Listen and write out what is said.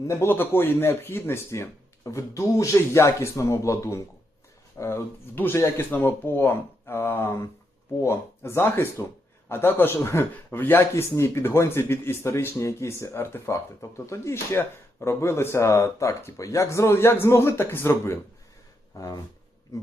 Не було такої необхідності в дуже якісному обладунку, в дуже якісному по захисту, а також в якісній підгонці під історичні якісь артефакти. Тобто тоді ще робилося так, типу, як змогли, так і зробили.